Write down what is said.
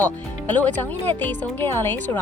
ဘလို့အကြောင်းရင်းနဲ့သေဆုံးခဲ့ရလဲဆိုတာ။